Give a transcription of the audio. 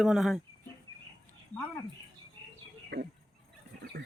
মনে হয়।